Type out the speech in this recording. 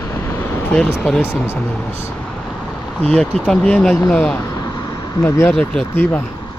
¿Qué les parece, mis amigos? Y aquí también hay una vía recreativa.